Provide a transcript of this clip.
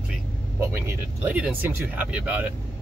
What we needed. The lady didn't seem too happy about it.